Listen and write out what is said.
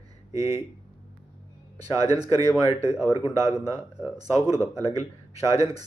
ഈ ഷാജൻ സ്കറിയുമായിട്ട് അവർക്കുണ്ടാകുന്ന സൗഹൃദം, അല്ലെങ്കിൽ ഷാജൻ